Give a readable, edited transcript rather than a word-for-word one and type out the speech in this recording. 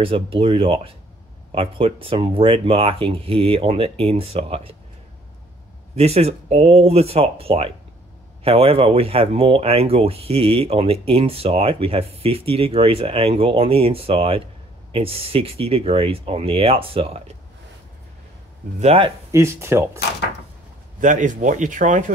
Is a blue dot. I put some red marking here on the inside. This is all the top plate. However, we have more angle here on the inside. We have 50 degrees of angle on the inside and 60 degrees on the outside. That is tilt. That is what you're trying to